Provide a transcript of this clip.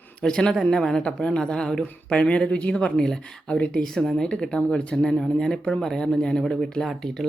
വെളിച്ചെണ്ണ തന്നെ വേണം കേട്ടോ. അപ്പോഴാണ് അത് ആ ഒരു പഴമയുടെ രുചി എന്ന് പറഞ്ഞില്ലേ, ആ ഒരു ടേസ്റ്റ് നന്നായിട്ട് കിട്ടാൻ നമുക്ക് വെളിച്ചെണ്ണ തന്നെ വേണം. ഞാനെപ്പോഴും പറയാറുണ്ട്, ഞാനിവിടെ വീട്ടിൽ ആട്ടിയിട്ടുള്ള.